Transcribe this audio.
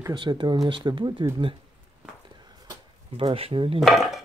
С этого места будет видно башню или нет?